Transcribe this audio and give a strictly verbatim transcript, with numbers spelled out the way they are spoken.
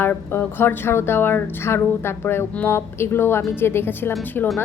আর ঘর ঝাড়ু দেওয়ার ঝাড়ু, তারপরে মপ, এগুলো আমি যে দেখেছিলাম ছিল না।